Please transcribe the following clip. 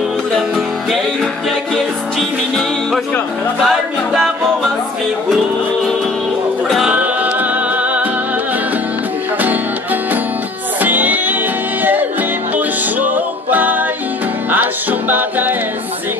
Quem nutre é que este menino vai me dar boas figuras. Se ele puxou o pai, a chumbada é segura.